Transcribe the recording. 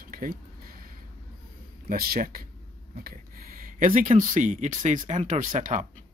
Okay, let's check. Okay, as you can see, it says enter setup.